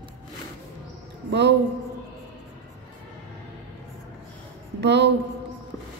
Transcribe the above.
Bow. Bow.